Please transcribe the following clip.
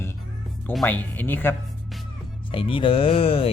ตัวใหม่อันนี้ครับ ใส่นี่เลย